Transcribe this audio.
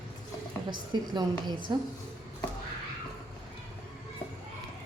व्यवस्थित लावून घ्यायचं.